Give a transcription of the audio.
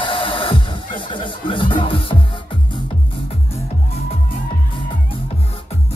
Let's go.